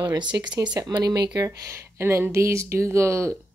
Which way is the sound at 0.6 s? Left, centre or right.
Right.